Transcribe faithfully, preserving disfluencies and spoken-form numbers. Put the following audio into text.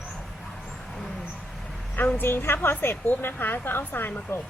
อืม เอาจริงๆถ้าพอเสร็จปุ๊บนะคะ ก็เอาทรายมากลบ